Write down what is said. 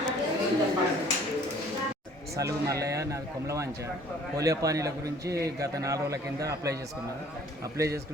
సలుగు మల్లయ్య, నాది కొమలవంచ. పోలియో పానీల గురించి గత 4 రోజుల కింద అప్లై చేసుకున్నాను.